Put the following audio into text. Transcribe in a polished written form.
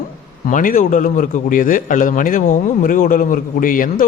மனித உடலும் இருக்கக்கூடியது அல்லது மனித முகமும் மிருக உடலும் இருக்கக்கூடிய எந்த